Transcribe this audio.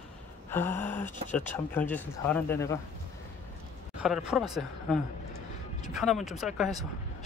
아, 진짜 참 별짓을 다 하는데 내가 카라를 풀어봤어요. 좀 편하면 좀 쌀까 해서.